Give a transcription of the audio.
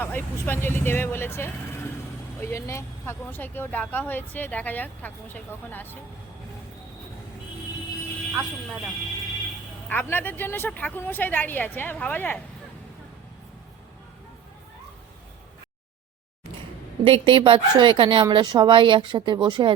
সবাই পুষ্পাঞ্জলি দেবে বলেছে, ওই জন্যে ঠাকুরমশাইকেও ডাকা হয়েছে। দেখা যাক ঠাকুরমশাই কখন আসে। আসুন ম্যাডাম, আপনাদের জন্য সব ঠাকুরমশাই দাঁড়িয়ে আছে। হ্যাঁ, ভাবা যায়। দেখতেই পাচ্ছ এখানে আমরা সবাই একসাথে বসে।